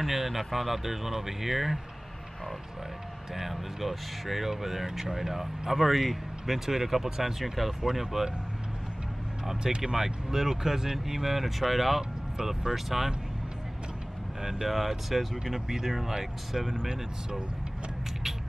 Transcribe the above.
And I found out there's one over here. I was like, damn, let's go straight over there and try it out. I've already been to it a couple times here in California, but I'm taking my little cousin E-Man to try it out for the first time. And it says we're gonna be there in like 7 minutes, so.